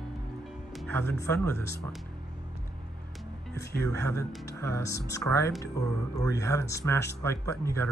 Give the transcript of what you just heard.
Having fun with this one. If you haven't subscribed or you haven't smashed the like button, you got to